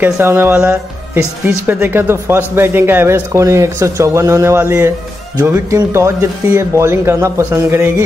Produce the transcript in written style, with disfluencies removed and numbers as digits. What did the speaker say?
कैसा होने वाला है। इस पिच पे देखें तो फर्स्ट बैटिंग का एवरेज स्कोरिंग 154 होने वाली है। जो भी टीम टॉस जीतती है बॉलिंग करना पसंद करेगी।